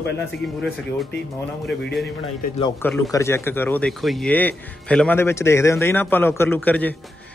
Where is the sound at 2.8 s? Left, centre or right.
Centre.